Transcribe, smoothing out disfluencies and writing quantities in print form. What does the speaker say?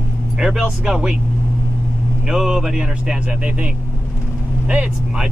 Everybody else has got to wait. Nobody understands that. They think, hey, it's my